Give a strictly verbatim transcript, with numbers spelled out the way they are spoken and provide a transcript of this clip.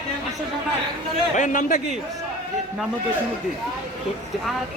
ভাইয়ের নামটা কি? মোহাম্মদ জসিমউদ্দিন।